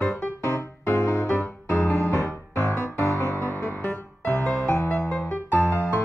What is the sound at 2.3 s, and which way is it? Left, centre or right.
Music, right.